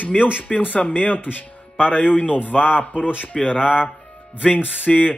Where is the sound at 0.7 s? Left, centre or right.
Left.